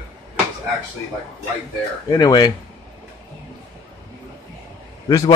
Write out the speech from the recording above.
It was actually like right there. Anyway, this is what.